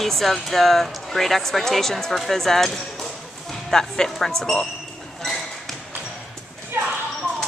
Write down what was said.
Piece of the Great Expectations for Phys Ed, that fit principle.